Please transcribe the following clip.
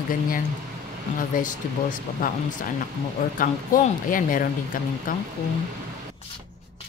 Ganyan, mga vegetables, pabaon mo sa anak mo. Or kangkong. Ayan, meron din kaming kangkong.